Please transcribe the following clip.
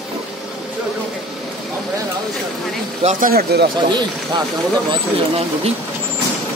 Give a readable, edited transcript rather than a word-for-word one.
रास्ता छड्ड दे, रास्ता।